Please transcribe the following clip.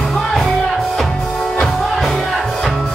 Fire! Fire!